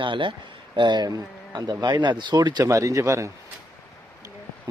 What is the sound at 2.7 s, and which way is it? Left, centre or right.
Speech, right.